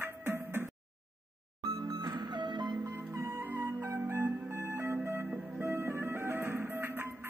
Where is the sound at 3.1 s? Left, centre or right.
Right.